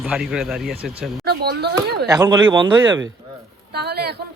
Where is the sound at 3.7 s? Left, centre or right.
Right.